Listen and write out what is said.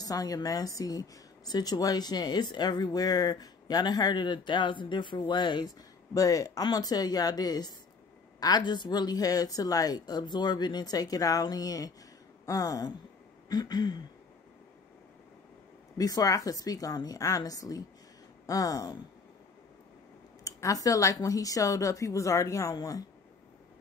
Sonya Massey situation. It's everywhere. Y'all done heard it a thousand different ways. But I'm gonna tell y'all this. I just really had to like absorb it and take it all in before I could speak on it, honestly. I feel like when he showed up, he was already on one.